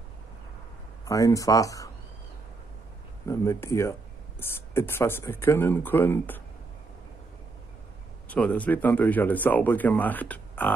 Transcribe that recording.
Einfach, damit ihr es etwas erkennen könnt. So, das wird natürlich alles sauber gemacht.